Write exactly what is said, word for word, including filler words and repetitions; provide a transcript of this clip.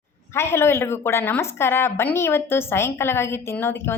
Hi hello ಎಲ್ರಿಗೂ ಕೂಡ ನಮಸ್ಕಾರ. ಬನ್ನಿ, ಇವತ್ತು ಸಾಯಂಕಾಲಕ್ಕಾಗಿ ತಿನ್ನೋದಕ್ಕೆ.